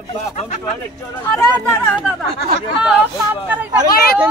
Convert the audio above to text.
बाप, हम तोहरे चरण। अरे दादा दादा, अरे बाप। काम करे। अरे।